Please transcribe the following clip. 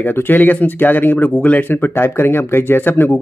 तो चलिए गाइस हमसे क्या करेंगे, अपने गूगल एडसेंस पर टाइप करेंगे। आप गाइस जैसे अपने गूगल